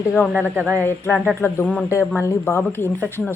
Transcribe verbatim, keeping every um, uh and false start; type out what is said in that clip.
నీట్గా ఉండాలి కదా. ఎట్లా అంటే అట్లా దుమ్ము ఉంటే మళ్ళీ బాబుకి ఇన్ఫెక్షన్.